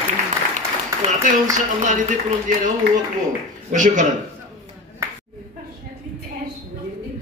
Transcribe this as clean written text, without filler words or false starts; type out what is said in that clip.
ونعطيهم ان شاء الله les diplômes ديالهم ونواكبوهم. وشكرا.